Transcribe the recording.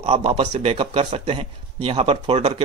आप वापस से बैकअप कर सकते हैं। यहाँ पर फोल्डर के।